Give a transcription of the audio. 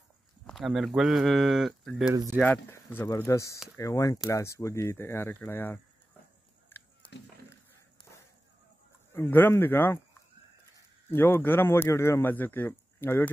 امیر ګل ډېر زیات زبردست A1 کلاس وږي تیار کړه یار. ګرم دی که یو ګرم وږي ډېر مزه کوي. او یو.